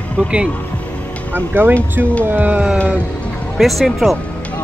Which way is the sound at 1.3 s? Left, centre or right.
Right.